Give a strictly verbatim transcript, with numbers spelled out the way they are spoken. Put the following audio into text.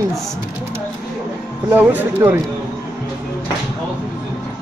Flowers Victory.